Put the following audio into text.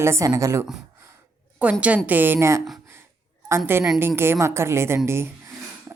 శనగలు, కొంచెం తేనె, అంతేనండి, ఇంకేం అక్కర్లేదండి.